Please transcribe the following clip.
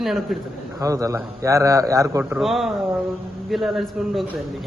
ನೆನಪಿಡ್ತಾರೆ. ಹೌದಲ್ಲ, ಯಾರು ಕೊಟ್ಟರು? ಬಿಲ್ ಎಲ್ಲ ಇಸ್ಕೊಂಡು ಹೋಗ್ತಾರೆ ಅಲ್ಲಿ.